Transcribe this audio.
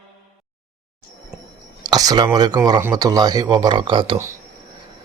അസ്സലാമു അലൈക്കും വറഹ്മത്തുള്ളാഹി വബറകാതുഹു.